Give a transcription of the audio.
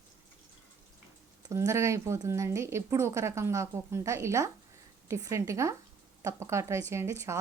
తొందరగా అయిపోతుందండి. ఎప్పుడు ఒక రకం కాకోకుండా ఇలా డిఫరెంట్గా తప్పక ట్రై చేయండి. చాలా.